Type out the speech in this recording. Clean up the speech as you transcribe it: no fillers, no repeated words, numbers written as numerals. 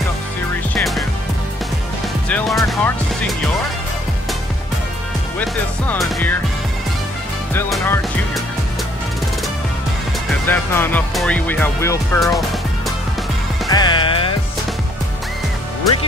Cup Series champion, Dale Earnhardt Sr., with his son here, Dale Earnhardt Jr. If that's not enough for you, we have Will Ferrell as Ricky.